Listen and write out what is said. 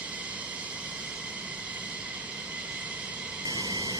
(no speech)